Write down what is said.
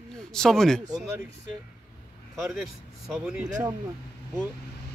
Sabuni. Onlar ikisi kardeş Sabuni ile Uçanla. Bu.